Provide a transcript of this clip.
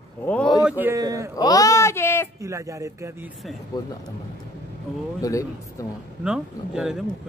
Oye, oye. ¿Y la Yaret qué dice? Pues nada más. Oye. No le he visto. ¿No? No. Yaret de mujer.